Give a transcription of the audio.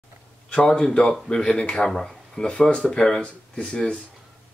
Charging dock with hidden camera. On the first appearance, this is